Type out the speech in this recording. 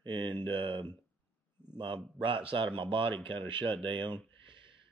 And my right side of my body kind of shut down.